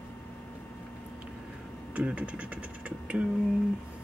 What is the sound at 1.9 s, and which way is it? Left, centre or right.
Speech, right.